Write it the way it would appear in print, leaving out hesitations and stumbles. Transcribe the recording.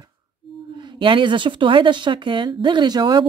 يعني إذا شفتوا هيدا الشكل دغري جوابه.